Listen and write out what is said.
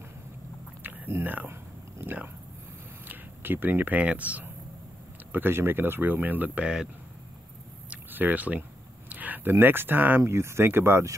No, no. Keep it in your pants, because you're making us real men look bad. Seriously. The next time you think about